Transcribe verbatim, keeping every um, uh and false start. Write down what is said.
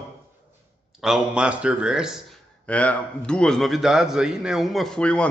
Ao Masterverse. É, duas novidades aí, né? Uma foi o